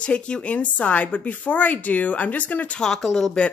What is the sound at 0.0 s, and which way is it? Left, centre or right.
A woman's voice, left.